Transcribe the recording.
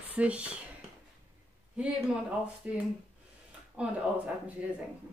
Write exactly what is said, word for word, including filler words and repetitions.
Sich heben und ausdehnen und ausatmen, wieder senken.